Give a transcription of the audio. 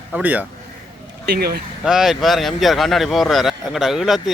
அப்படியா? இங்க. ரைட், பாருங்க, எம்ஜிஆர் கண்ணாடி போடுறாரு. எங்கட ஈழத்து.